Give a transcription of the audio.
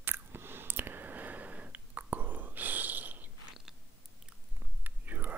Because you are.